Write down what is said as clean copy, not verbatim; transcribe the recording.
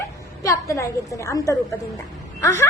ವ್ಯಾಪ್ತನಾಗಿರ್ತಾನೆ ಅಂತ ರೂಪದಿಂದ. ಆಹಾ.